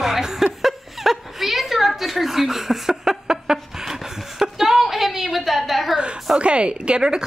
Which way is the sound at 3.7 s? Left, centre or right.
Centre.